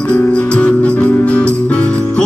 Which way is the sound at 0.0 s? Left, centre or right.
Left.